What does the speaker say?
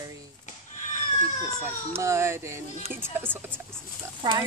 He puts like mud and he does all types of stuff.